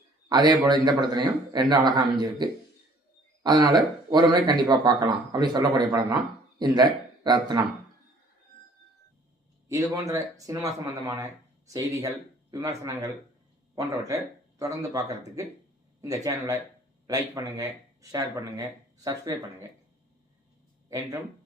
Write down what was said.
அதே போல் இந்த படத்துலையும் ரெண்டும் அழகாக அமைஞ்சிருக்கு. அதனால் ஒரு முறை கண்டிப்பாக பார்க்கலாம் அப்படின்னு சொல்லக்கூடிய படம் தான் இந்த ரத்னம். இது போன்ற சினிமா சம்பந்தமான செய்திகள், விமர்சனங்கள் போன்றவற்றை தொடர்ந்து பார்க்குறதுக்கு இந்த சேனலை லைக் பண்ணுங்கள், ஷேர் பண்ணுங்கள், சப்ஸ்கிரைப் பண்ணுங்கள். என்றும்.